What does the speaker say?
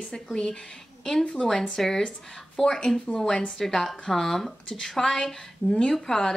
Basically influencers for Influenster.com to try new products.